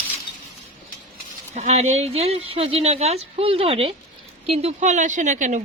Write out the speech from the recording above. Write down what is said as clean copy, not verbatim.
আর এই যে সজিনা গাছ ফুল ধরে কিন্তু ফল আসে না কেন?